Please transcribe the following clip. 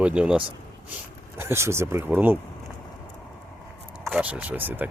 Сьогодні у нас щось я прихворнув. Кашель щось і так.